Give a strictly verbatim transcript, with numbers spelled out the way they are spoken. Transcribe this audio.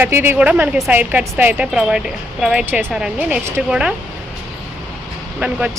ప్రతిదీ కూడా మనకి సైడ్ కట్స్తో అయితే ప్రొవైడ్ ప్రొవైడ్ చేశారండి. నెక్స్ట్ కూడా మనకు వచ్చి.